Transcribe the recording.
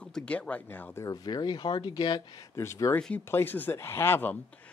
To get right now. They're very hard to get. There's very few places that have them.